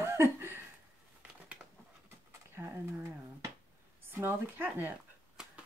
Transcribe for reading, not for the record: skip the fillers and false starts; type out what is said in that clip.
Catting around. Smell the catnip.